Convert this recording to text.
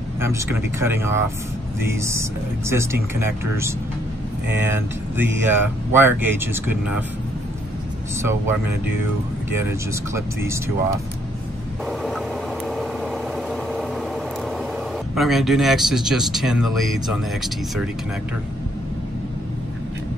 I'm just going to be cutting off these existing connectors, and the wire gauge is good enough. So what I'm going to do again is just clip these two off. What I'm going to do next is just tin the leads on the XT30 connector.